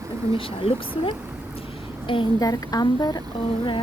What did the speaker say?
Wymiesza Luxury, Dark Amber oraz